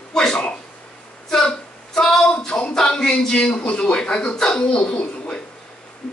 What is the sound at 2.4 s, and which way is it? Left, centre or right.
A man's voice, centre.